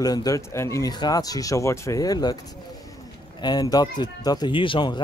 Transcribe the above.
Plundert en immigratie zo wordt verheerlijkt. En dat er hier zo'n